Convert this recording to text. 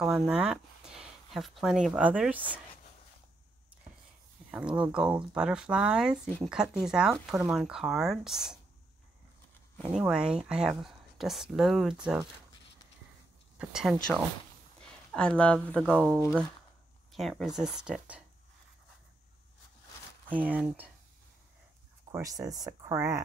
On that. Have plenty of others. And little gold butterflies. You can cut these out, put them on cards. Anyway, I have just loads of potential. I love the gold. Can't resist it. And of course there's a crab.